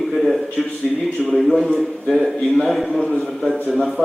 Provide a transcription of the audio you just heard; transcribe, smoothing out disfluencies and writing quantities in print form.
Лікаря, чи в селі, чи в районі, де і навіть можна звертатися на